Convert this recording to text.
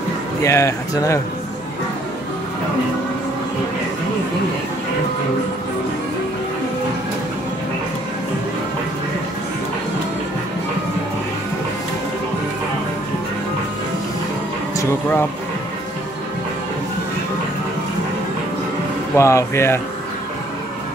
Yeah, I don't know. To go grab. Wow, yeah.